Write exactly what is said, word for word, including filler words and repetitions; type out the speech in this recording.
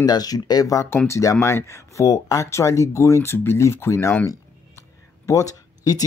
That should ever come to their mind for actually going to believe Queen Naomi. But it.